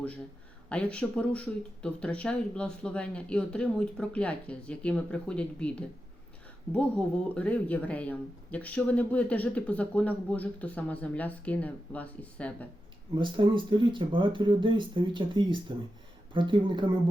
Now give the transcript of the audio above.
Боже. А якщо порушують, то втрачають благословення і отримують прокляття, з якими приходять біди. Бог говорив євреям: якщо ви не будете жити по законах Божих, то сама земля скине вас із себе. В останні століття багато людей стають атеїстами, противниками.